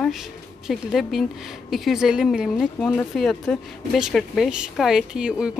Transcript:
Bu şekilde 1250 milimlik. Bunun da fiyatı 5.45. Gayet iyi, uygun.